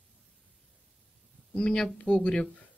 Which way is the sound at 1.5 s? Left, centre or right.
Left.